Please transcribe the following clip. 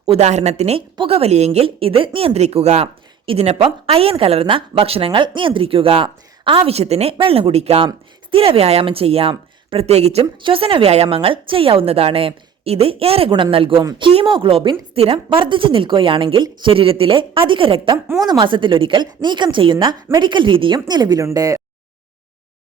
ഉദാഹരണത്തിന് പുകവലിയെങ്കിൽ ഇത് നിയന്ത്രിക്കുക. ഇതിനൊപ്പം അയൺ കലർന്ന ഭക്ഷണങ്ങൾ നിയന്ത്രിക്കുക. ആവശ്യത്തിന് വെള്ളം കുടിക്കാം. സ്ഥിര വ്യായാമം ചെയ്യാം. പ്രത്യേകിച്ചും ശ്വസന വ്യായാമങ്ങൾ ചെയ്യാവുന്നതാണ്. ഇത് ഏറെ ഗുണം നൽകും. ഹീമോഗ്ലോബിൻ സ്ഥിരം വർദ്ധിച്ചു നിൽക്കുകയാണെങ്കിൽ ശരീരത്തിലെ അധിക രക്തം 3 മാസത്തിലൊരിക്കൽ നീക്കം ചെയ്യുന്ന മെഡിക്കൽ രീതിയും നിലവിലുണ്ട്.